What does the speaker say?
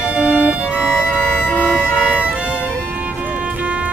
(no speech)